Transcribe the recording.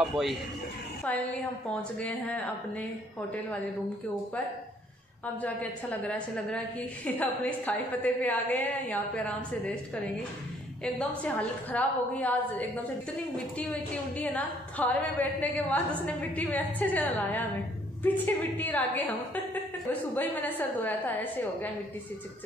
Boy. Finally हम पहुंच गए हैं अपने होटल वाले रूम के ऊपर। अब जाके अच्छा लग रहा है, ऐसे लग रहा है कि अपने स्थायी पते पे आ गए हैं, यहाँ पे आराम से रेस्ट करेंगे। एकदम से हालत ख़राब हो गई आज, एकदम से इतनी मिट्टी विट्टी उड़ी है ना, थार में बैठने के बाद उसने मिट्टी में अच्छे से नहलाया हमें, पीछे मिट्टी और आगे हम। सुबह ही मैंने सर धोया था, ऐसे हो गया मिट्टी से चिक।